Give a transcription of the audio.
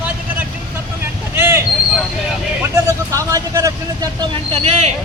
సామాజిక రక్షణ చట్టం వెంటనే, ఒడ్డెర్లకు సామాజిక రక్షణ చట్టం వెంటనే.